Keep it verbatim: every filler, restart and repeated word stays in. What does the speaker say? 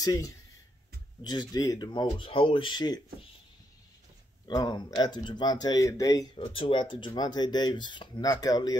T just did the most hoest shit. Um, after Gervonta, a day or two after Gervonta Davis knockout Leo.